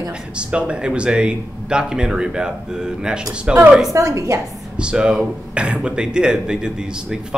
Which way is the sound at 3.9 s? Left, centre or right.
Right.